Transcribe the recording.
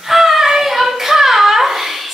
Hi, I'm Car.